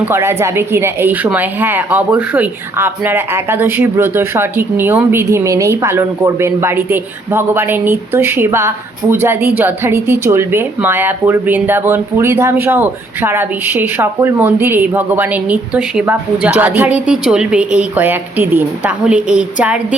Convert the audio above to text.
করা যাবে কিনা এই সময়? হ্যাঁ, অবশ্যই আপনারা একাদশী ব্রত সঠিক নিয়ম বিধি মেনেই পালন করবেন। বাড়িতে ভগবানের নিত্য সেবা পূজাদি যথারীতি চলবে। মায়াপুর, বৃন্দাবন, পুরীধাম সহ সারা বিশ্বের সকল মন্দিরেই ভগবানের নিত্য সেবা পূজা যথারীতি চলবে এই কয়েকটি দিন। তাহলে এই 4 দিন।